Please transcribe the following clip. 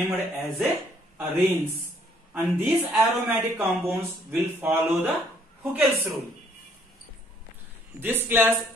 Named as a arenes, and these aromatic compounds will follow the Huckel's rule. This class